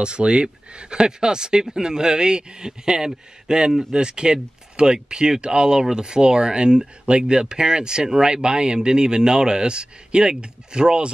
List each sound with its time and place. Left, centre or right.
0.0 s speech: right